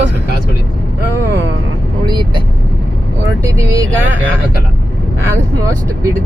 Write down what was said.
ಕಾಸು ಉಳೀತು. ಹ್ಞೂ, ಉಳಿಯುತ್ತೆ. ಹೊರಟಿದೀವಿ ಈಗ. ಕೇಳ್ಬೇಕಲ್ಲ. ಆಲ್ಮೋಸ್ಟ್. ಬಿಡ್.